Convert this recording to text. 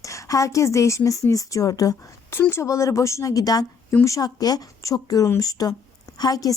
Herkes değişmesini istiyordu. Tüm çabaları boşuna giden Yumuşak G çok yorulmuştu. Herkes.